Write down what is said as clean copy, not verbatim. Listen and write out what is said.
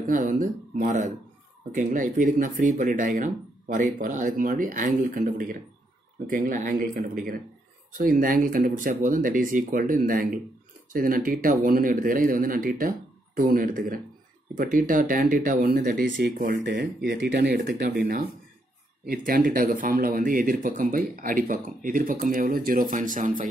அது வந்து மாறாது. ஓகேங்களா? இப்போ இதுக்கு நான் free body diagram வரைய போகிறேன். அதுக்கு முன்னாடி ஆங்கிள் கண்டுபிடிக்கிறேன். ஓகேங்களா? ஆங்கிள் கண்டுபிடிக்கிறேன். ஸோ இந்த ஆங்கிள் கண்டுபிடிச்சா போதும். That is equal to இந்த ஆங்கிள். ஸோ இதை நான் டீட்டா 1ன்னு எடுத்துக்கிறேன். இதை வந்து நான் டீட்டா 2ன்னு எடுத்துக்கிறேன். இப்போ theta tan theta 1 that is equal to, இதை டீட்டான்னு எடுத்துக்கிட்டேன் அப்படின்னா இது டேன் டீட்டாக்கு ஃபார்முலா வந்து எதிர்பக்கம் பை அடிப்பக்கம். எதிர்பக்கம் எவ்வளோ? 0.75.